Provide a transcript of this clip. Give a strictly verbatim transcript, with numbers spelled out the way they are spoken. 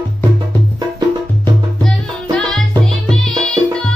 गंगा से मैं तो।